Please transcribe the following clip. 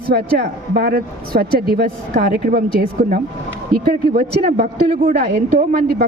స్వచ్ఛ భారత్ స్వచ్ఛ దివస్ కార్యక్రమం చేసుకున్నాం. ఇక్కడికి వచ్చిన భక్తులు కూడా ఎంతోమంది.